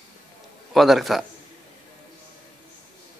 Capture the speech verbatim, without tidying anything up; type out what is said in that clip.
Waad aragtaa.